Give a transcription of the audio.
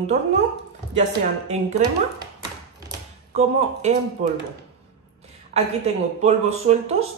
Contorno, ya sean en crema como en polvo. Aquí tengo polvos sueltos.